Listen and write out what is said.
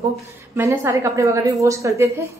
मैंने सारे कपड़े वगैरह भी वॉश कर दिए थे।